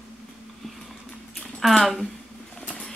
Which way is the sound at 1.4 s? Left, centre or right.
Centre.